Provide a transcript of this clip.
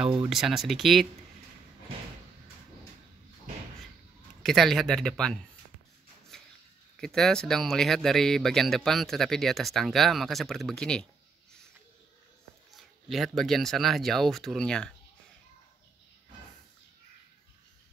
Jauh di sana sedikit. Kita lihat dari depan. Kita sedang melihat dari bagian depan, tetapi di atas tangga, maka seperti begini. Lihat bagian sana jauh turunnya.